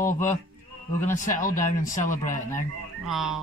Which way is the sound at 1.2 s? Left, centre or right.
Left.